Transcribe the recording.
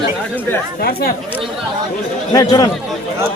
చూడండి.